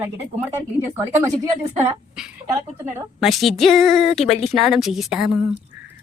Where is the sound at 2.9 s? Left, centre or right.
Centre.